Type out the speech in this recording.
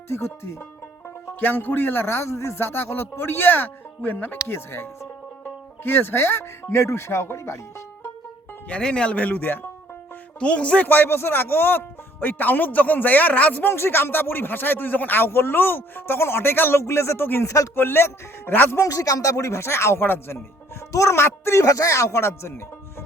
করতে করতে ক্যাংকুড়ি এলা রাজনীতির জাতা কলত পড়িয়া উয়ের নামে কেস হয়ে গেছে। কেস হয়ে নেটু সেবা করি বাড়ি এসে কেন নেল ভ্যালু দেয়া তোক যে কয় বছর আগত ওই টাউনত যখন যাইয়া রাজবংশী কামতাপুরী ভাষায় তুই যখন আও করলু, তখন অটেকার লোকগুলো যে তোকে ইনসাল্ট করলে রাজবংশী কামতাপুরী ভাষায় আও করার জন্যে, তোর মাতৃভাষায় আও করার জন্যে।